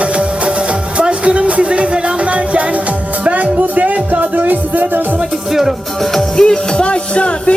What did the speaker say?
Başkanım sizlere selamlarken ben bu dev kadroyu sizlere tanıtmak istiyorum. İlk başta.